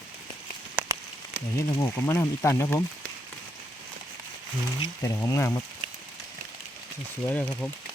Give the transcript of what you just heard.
แต่เห็ดละโงกก็มานำอีตันครับผม แต่ดอกงามครับ สวยเลยครับผม